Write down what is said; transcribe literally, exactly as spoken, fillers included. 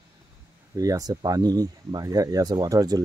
फिर यहाँ से पानी, यहाँ से वाटर जो।